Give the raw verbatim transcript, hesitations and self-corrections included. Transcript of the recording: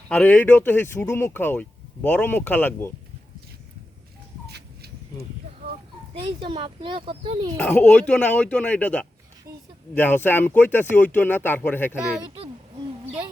আর এইটাও তো সেই সুডু মুখা, ওই বড় মুখা লাগবো। ওই তো না, ওই তো না, এটা দা দেখা হচ্ছে আমি কইতাছি ওই তো না, তারপরে হ্যাঁ খালি। একটু।